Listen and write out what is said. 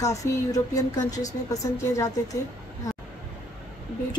काफ़ी European countries में पसंद किए जाते थे। ब्यूटी।